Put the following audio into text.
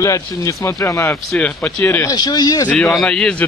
Блять, несмотря на все потери, Она еще ездит, ее она ездит.